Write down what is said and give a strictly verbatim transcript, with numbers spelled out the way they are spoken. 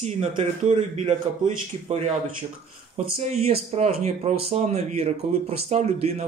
На територію біля каплички порядочок. Оце і є справжня православна віра, коли проста людина.